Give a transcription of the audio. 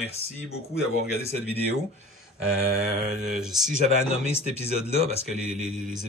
Merci beaucoup d'avoir regardé cette vidéo. Si j'avais à nommer cet épisode-là, parce que les